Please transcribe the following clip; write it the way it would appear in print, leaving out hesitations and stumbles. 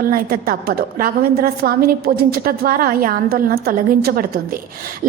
అయితే తప్పదు. రాఘవేంద్ర స్వామిని పూజించటం ద్వారా ఈ ఆందోళన తొలగించబడుతుంది.